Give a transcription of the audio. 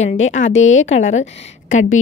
അതേ colour cut.